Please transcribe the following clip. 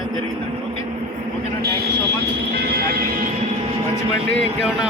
జరిగిందండి. ఓకేనా, thank you so much. మంచి బండి. ఇంకేమన్నా?